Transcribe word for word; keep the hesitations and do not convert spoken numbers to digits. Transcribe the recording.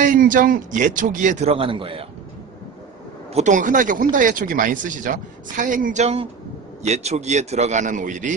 사행정 예초기에 들어가는 거예요. 보통 흔하게 혼다 예초기 많이 쓰시죠? 사행정 예초기에 들어가는 오일이.